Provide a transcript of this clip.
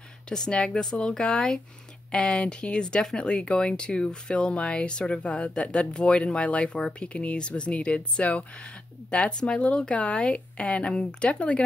to snag this little guy, and he is definitely going to fill my sort of that void in my life where a Pekingese was needed. So that's my little guy, and I'm definitely going